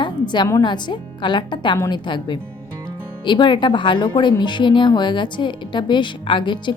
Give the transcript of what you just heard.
যেমন আছে কালারটা তেমনই থাকবে। এবার এটা ভালো করে মিশিয়ে নেওয়া হয়ে গেছে। এটা বেশ আগের চেয়ে।